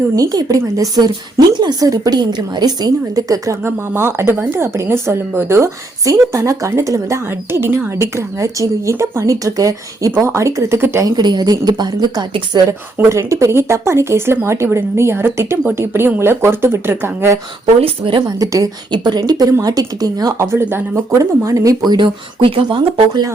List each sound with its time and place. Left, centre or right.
0.2 s a woman's voice: right
3.6 s speech: right
11.0 s speech: right
13.0 s speech: right
18.3 s a woman's voice: right
18.9 s a woman's voice: right
20.4 s speech: right
21.1 s a woman's voice: right
21.8 s speech: right